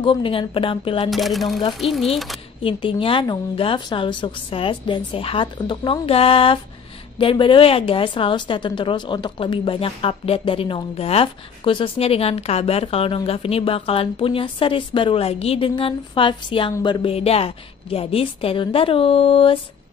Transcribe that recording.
Kagum dengan penampilan dari Nonggav ini. Intinya Nonggav selalu sukses dan sehat untuk Nonggav. Dan by the way ya guys, selalu stay tune terus untuk lebih banyak update dari Nonggav, khususnya dengan kabar kalau Nonggav ini bakalan punya series baru lagi dengan vibes yang berbeda. Jadi stay tune terus.